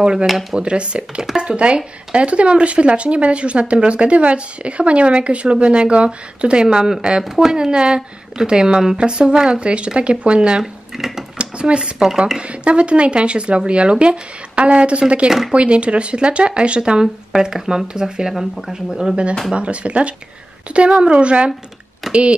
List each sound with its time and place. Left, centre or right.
0.0 s speech: right
0.3 s speech: centre
0.6 s speech: right
10.6 s a sound: centre
11.3 s speech: right
17.3 s speech: centre
19.5 s speech: right